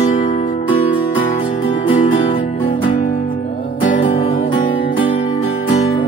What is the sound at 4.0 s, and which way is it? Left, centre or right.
Music, left.